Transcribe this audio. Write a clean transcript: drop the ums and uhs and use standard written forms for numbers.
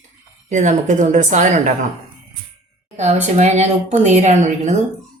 ഇനി നമുക്കിതുകൊണ്ടൊരു സാധനം ഉണ്ടാക്കണം. ആവശ്യമായ ഞാൻ ഉപ്പ് നീരാണ് ഒഴിക്കുന്നത്.